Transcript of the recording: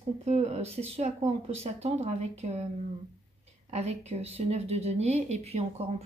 C'est ce à quoi on peut s'attendre avec ce 9 de denier, et puis encore en